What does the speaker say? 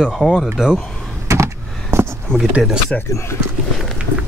Harder though. I'm gonna get that in a second.